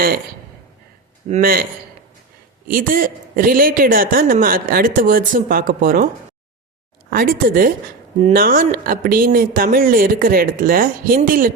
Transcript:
மே. இது ரிலேட்டடாக தான் நம்ம அடுத்த வேர்ட்ஸும் பார்க்க போகிறோம். அடுத்தது நான் அப்படின்னு தமிழில் இருக்கிற இடத்துல ஹிந்தியில்.